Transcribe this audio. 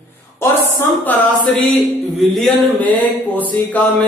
और समपरासरी विलयन में कोशिका में।